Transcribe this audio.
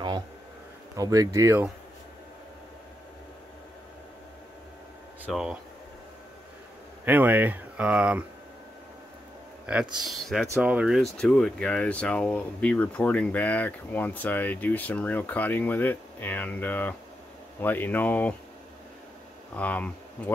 No big deal. So anyway, that's all there is to it, guys. I'll be reporting back once I do some real cutting with it and let you know what